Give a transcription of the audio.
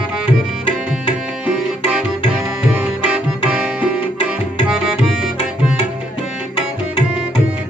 (no speech)